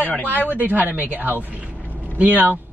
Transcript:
Why would they try to make it healthy? You know?